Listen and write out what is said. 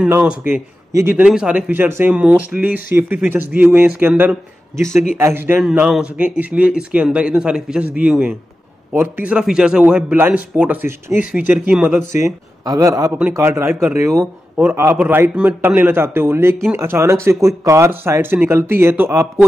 ना हो सके। ये जितने भी सारे फीचर्स हैं mostly safety features दिए हुए हैं इसके अंदर, जिससे कि एक्सीडेंट ना हो सके, इसलिए इसके अंदर इतने सारे फीचर्स दिए हुए हैं। और तीसरा फीचर है वो है blind spot assist. इस फीचर की मदद से अगर आप अपनी कार ड्राइव कर रहे हो और आप राइट में टर्न लेना चाहते हो, लेकिन अचानक से कोई कार साइड से निकलती है तो आपको